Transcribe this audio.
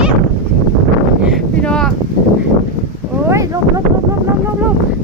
พี่น้อง โอ้ยลบลบลบลบลบลบลบ